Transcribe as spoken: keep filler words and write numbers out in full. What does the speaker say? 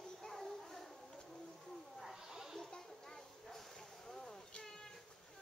入りたいって言ったら、向こうも入りたくないって言ったら。